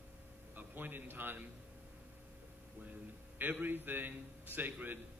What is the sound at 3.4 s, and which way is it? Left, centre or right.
A man's voice, right.